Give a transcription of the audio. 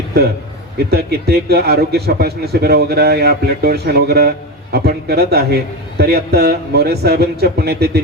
इथं कित्येक आरोग्य तपासणी शिबिर वगैरे या ब्लड डोनेशन वगैरे आपण करत आहे. तरी आता मोरे साहेबांच्या पुण्यतिथी.